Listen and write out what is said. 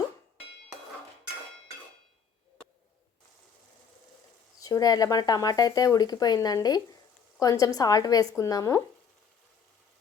చూడండి, మన టమాటా అయితే ఉడికిపోయిందండి. కొంచెం సాల్ట్ వేసుకుందాము.